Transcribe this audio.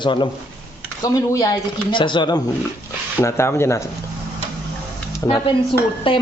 ซอสน้ำ ก็ไม่รู้ยายจะกินไหม ใส่ซอสน้ำหน้าตามันจะหนา ถ้าเป็นสูตรเต็ม